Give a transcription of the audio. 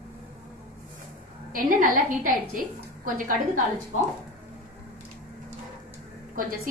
எண்ணெய் நல்லா ஹீட் ஆயிடுச்சு. கொஞ்சம் கடுகு தாளிச்சுப்போம். கொஞ்சம்.